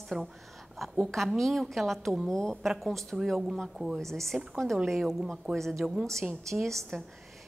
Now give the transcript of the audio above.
O caminho que ela tomou para construir alguma coisa. E sempre quando eu leio alguma coisa de algum cientista,